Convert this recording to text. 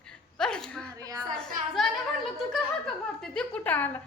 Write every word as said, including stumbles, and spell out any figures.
जाणे म्हणलं, तू का हाका मारते, ते कुठं आला?